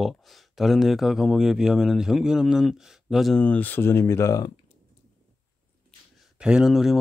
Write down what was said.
다른 내과 과목에 비하면 형편없는 낮은 수준입니다. 폐는 우리